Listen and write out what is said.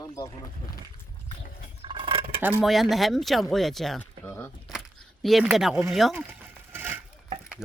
Balkona çıkacağım. Hem o yanına hem cam koyacağım. Aha. Niye bir tane koymuyorsun?